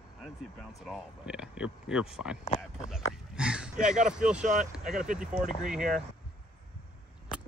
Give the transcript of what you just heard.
I didn't see it bounce at all. But yeah, you're fine. Yeah, I pulled that pretty right. Yeah, I got a feel shot. I got a 54 degree here.